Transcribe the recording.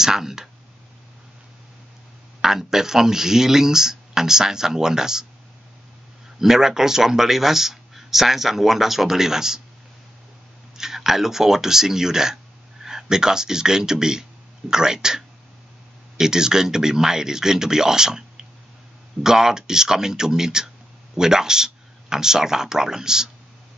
Hand and perform healings and signs and wonders. Miracles for unbelievers, signs and wonders for believers. I look forward to seeing you there because it's going to be great. It is going to be mighty. It's going to be awesome. God is coming to meet with us and solve our problems.